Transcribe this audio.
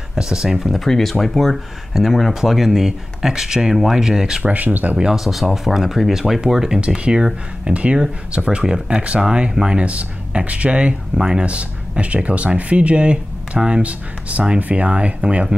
That's the same from the previous whiteboard. And then we're going to plug in the xj and yj expressions that we also solved for on the previous whiteboard into here and here. So first we have xi minus xj minus sj cosine phi j times sine phi I. Then we have